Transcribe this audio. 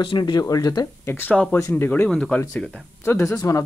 ಆಪರ್ಚುನಿಟಿಗಳ ಜೊತೆ ಎಕ್ಸ್ಟ್ರಾ ಆಪರ್ಚುನಿಟಿಗಳು ಈ ಒಂದು ಕಾಲೇಜ್ ಸಿಗುತ್ತೆ. So this is one of.